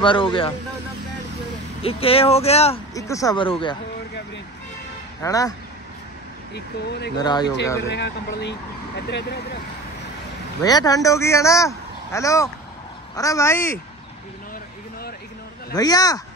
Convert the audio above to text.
सबर हो गया, एक ये हो गया, एक सबर हो गया, है ना? एक नाराज हो गया। भैया ठंड हो गई है ना? हेलो, अरे भाई भैया।